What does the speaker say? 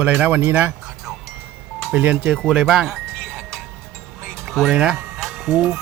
อะไรนะวันนี้นะ ไปเรียนเจอครูอะไรบ้าง ครูอะไรนะ ครู